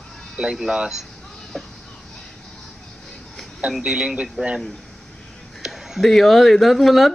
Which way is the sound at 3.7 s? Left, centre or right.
Centre.